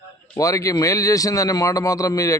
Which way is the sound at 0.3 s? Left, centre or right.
Left.